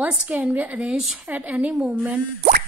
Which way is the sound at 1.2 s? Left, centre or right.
Right.